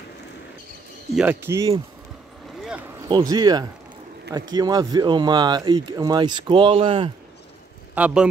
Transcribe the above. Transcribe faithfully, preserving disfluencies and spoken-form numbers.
E aqui, bom dia, aqui uma, uma, uma escola abandonada.